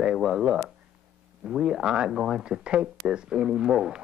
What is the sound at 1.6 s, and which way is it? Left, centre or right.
Speech, centre.